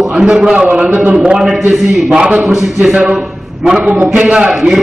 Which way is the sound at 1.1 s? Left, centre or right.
Centre.